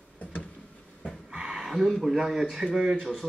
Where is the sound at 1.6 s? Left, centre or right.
Centre.